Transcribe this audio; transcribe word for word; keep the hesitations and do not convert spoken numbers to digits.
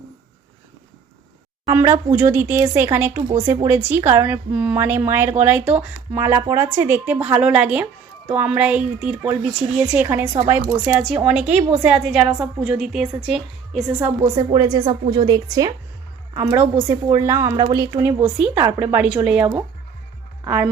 আমরা পুজো দিতে এসে এখানে একটু বসে পড়েছি, কারণ মানে মায়ের গলায় তো মালা পরাচ্ছে, দেখতে ভালো লাগে। তো আমরা এই তিরপল বিছিয়ে দিয়েছে, এখানে সবাই বসে আছি, অনেকেই বসে আছে যারা সব পুজো দিতে এসেছে, এসে সব বসে পড়েছে, সব পুজো দেখছে। আমরাও বসে পড়লাম, আমরা বলি একটুখানি বসি, তারপরে বাড়ি চলে যাব। আর।